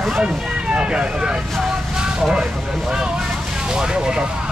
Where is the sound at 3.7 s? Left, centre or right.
Centre.